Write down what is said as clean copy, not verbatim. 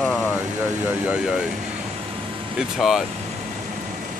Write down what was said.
Ay, ay, ay, ay, ay. It's hot.